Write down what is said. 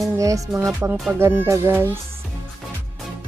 Yan guys, mga pangpaganda guys.